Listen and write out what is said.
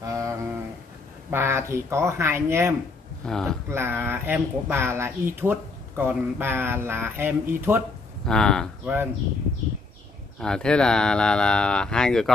Bà thì có hai anh em, tức là em của bà là Y Thuất, còn bà là em Y Thuất. Vâng. Thế là hai người con.